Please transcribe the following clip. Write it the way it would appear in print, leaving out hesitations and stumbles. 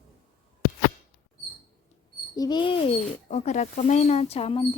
ఇవి ఒక రకమైన చామంతి.